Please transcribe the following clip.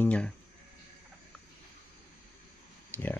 Ya.